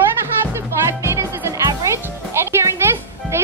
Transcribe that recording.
4.5 to 5 meters is an average. And hearing this, these